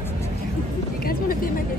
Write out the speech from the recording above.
You guys want to be in my video?